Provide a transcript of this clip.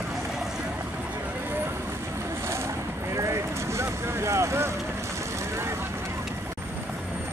Good job.